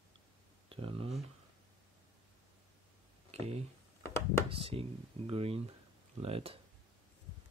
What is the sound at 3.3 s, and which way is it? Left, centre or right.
Speech, right.